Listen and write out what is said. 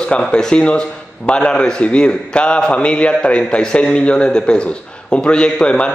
Campesinos van a recibir cada familia 36 millones de pesos. Un proyecto de más